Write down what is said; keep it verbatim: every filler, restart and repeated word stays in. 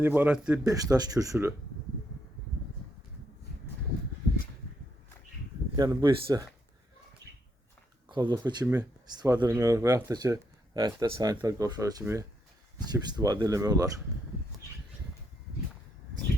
İbarətdir, beş daş kürsülü. Yəni bu hissə kladovka kimi istifadə etmək olar və yaxud da ki, həyətdə sanitar qovşağı kimi tikib istifadə eləmək olar.